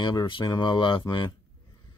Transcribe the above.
I've ever seen in my life, man.